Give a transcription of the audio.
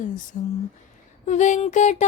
Venkata.